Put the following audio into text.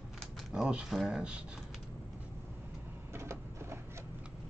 That was fast.